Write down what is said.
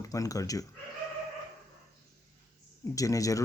પણ કરજો. જેને જરૂર.